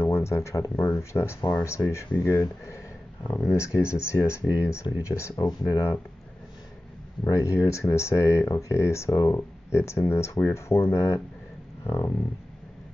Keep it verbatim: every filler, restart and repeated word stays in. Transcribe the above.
The ones I've tried to merge thus far, so you should be good. Um, in this case, it's C S V, and so you just open it up. Right here, it's gonna say, okay, so it's in this weird format. Um,